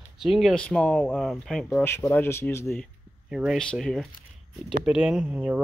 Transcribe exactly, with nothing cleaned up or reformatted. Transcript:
So you can get a small um, paintbrush, but I just use the eraser here. You dip it in and you